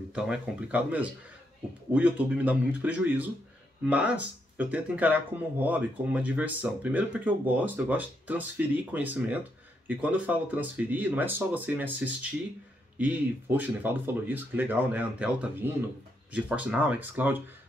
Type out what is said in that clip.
Então é complicado mesmo. O YouTube me dá muito prejuízo, mas eu tento encarar como um hobby, como uma diversão. Primeiro porque eu gosto de transferir conhecimento. E quando eu falo transferir, não é só você me assistir e, poxa, o Nivaldo falou isso, que legal, né? Antel tá vindo, GeForce Now, xCloud.